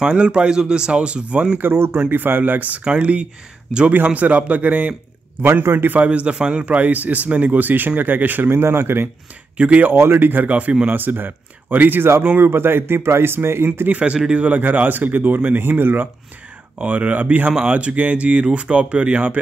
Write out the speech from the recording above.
Final price of this house 1 crore 25 lakhs। Kindly जो भी हमसे राब्ता करें, 125 is the final price। इसमें निगोसिएशन का कह के शर्मिंदा ना करें, क्योंकि ये ऑलरेडी घर काफ़ी मुनासिब है। और ये चीज़ आप लोगों को भी पता है, इतनी प्राइस में इतनी फैसिलिटीज़ वाला घर आजकल के दौर में नहीं मिल रहा। और अभी हम आ चुके हैं जी रूफ़ टॉप पे और यहाँ पे।